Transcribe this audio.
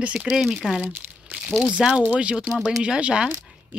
Esse creme, cara. Vou usar hoje, vou tomar banho já já.